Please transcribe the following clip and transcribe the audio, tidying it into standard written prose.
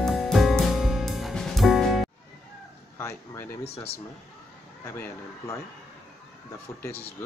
Hi, my name is Narasimha. I'm an employee. The food taste is good.